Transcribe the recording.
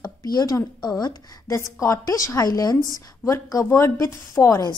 Appeared on earth, the Scottish Highlands were covered with forest.